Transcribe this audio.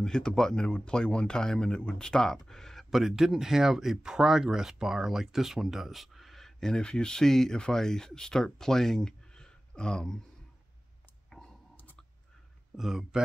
Hit the button, it would play one time and it would stop. But it didn't have a progress bar like this one does. And if you see, if I start playing